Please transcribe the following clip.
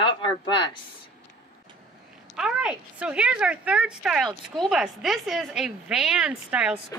Our bus. All right, so here's our third styled school bus. This is a van style school.